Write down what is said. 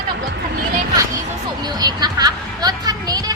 กับรถคันนี้เลยค่ะ Isuzu Mu X นะคะ รถคันนี้ได้